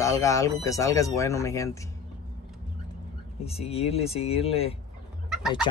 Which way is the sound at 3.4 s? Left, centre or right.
Centre.